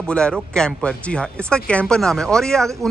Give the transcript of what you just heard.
Bolero camper, जी हाँ, इसका camper नाम है। और ये